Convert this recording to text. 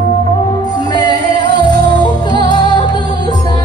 Mẹ Âu Cơ.